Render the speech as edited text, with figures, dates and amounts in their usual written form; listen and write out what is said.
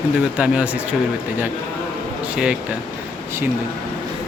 সুন্দর করতে আমি আছি ছবির মধ্যে, যাক সে একটা সিন্দুর।